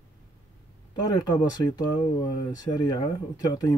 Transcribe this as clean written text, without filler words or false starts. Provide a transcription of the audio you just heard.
طريقة بسيطة وسريعة وتعطي.